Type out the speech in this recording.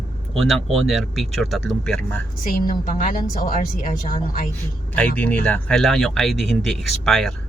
Unang owner, picture, tatlong pirma. Same nung pangalan sa ORCR tsaka nung ID. Tama po ba? ID nila. Kailangan yung ID hindi expire.